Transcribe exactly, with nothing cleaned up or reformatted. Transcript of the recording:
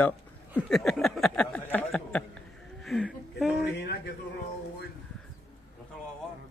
Que esto es original, que esto no lo hago él. No está.